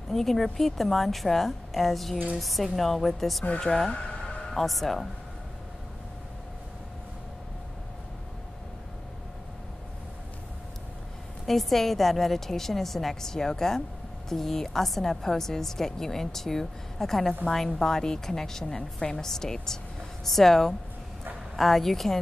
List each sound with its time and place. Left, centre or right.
0.1 s a woman's voice: centre
3.7 s speech: left
4.5 s speech: centre
11.4 s a woman's voice: centre